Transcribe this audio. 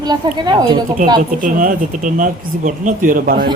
থাকে না, ওই রকম। যতটা না কিছু ঘটনা তুই ওরা বাড়ায়।